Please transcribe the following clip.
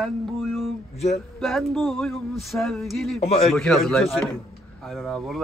Ben buyum. Güzel. Ben buyum sevgilim. Ama Smokin hazırlayın. Aynen. Aynen abi. Onu.